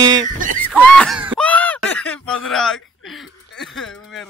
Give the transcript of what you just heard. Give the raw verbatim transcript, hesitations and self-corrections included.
Pan rak.